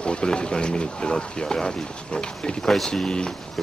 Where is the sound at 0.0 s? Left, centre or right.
Centre.